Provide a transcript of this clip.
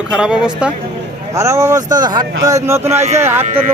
খারাপ অবস্থা। খারাপ অবস্থা, হাট তো নতুন আইছে, হাট তো।